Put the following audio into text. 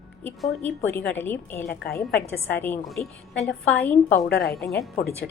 ഇപ്പോൾ ഈ പൊരികടലയും ഏലക്കായും പഞ്ചസാരയും കൂടി നല്ല ഫൈൻ പൗഡറായിട്ട് ഞാൻ പൊടിച്ചെടുത്തു.